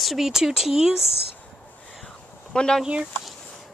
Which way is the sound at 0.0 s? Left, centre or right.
Centre.